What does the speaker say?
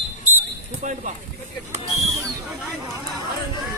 2 point.